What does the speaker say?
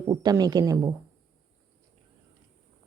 পুরটা মেখে নেব।